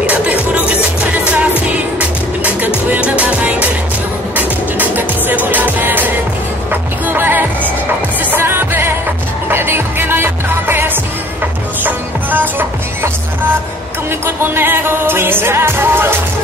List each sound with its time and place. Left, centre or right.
0.0 s music: centre
1.7 s music: right
14.2 s music: right